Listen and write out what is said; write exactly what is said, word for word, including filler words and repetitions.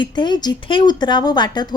जिथे जिथे उतरावं वाटत.